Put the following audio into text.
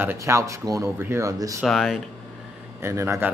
Got a couch going over here on this side, and then I got